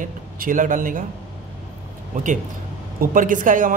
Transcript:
6 लाख डालने का। ओके, ऊपर किसका आएगा?